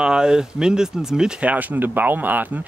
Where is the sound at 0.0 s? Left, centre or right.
Centre.